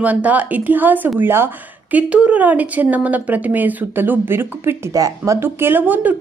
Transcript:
ಇತಿಹಾಸವುಳ್ಳ ಕಿತ್ತೂರು ರಾಣಿ ಚೆನ್ನಮ್ಮನ ಪ್ರತಿಮೆಯ ಸುತ್ತಲೂ ಬಿರುಕು ಬಿಟ್ಟಿದೆ ಮತ್ತು ಕೆಲವೊಂದು.